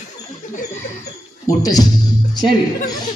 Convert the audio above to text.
முட்டை. சரி.